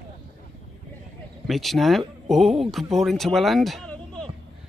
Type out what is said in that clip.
Mitch now. Oh, good ball into Welland.